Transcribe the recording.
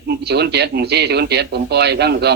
07 407 ผมปล่อยทั้งสอง